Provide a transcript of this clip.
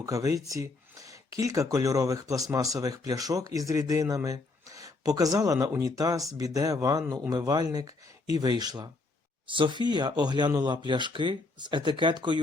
Рукавиці, кілька кольорових пластмасових пляшок із рідинами, показала на унітаз, біде, ванну, умивальник і вийшла. Софія оглянула пляшки з етикеткою.